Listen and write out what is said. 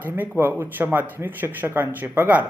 माध्यमिक व उच्च माध्यमिक शिक्षकांचे पगार.